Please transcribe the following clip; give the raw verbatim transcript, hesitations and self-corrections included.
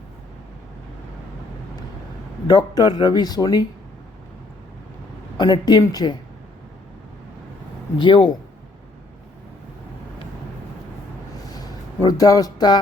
Doctor રવિ સોની અને team છે, જેઓ વૃદ્ધાવસ્થા.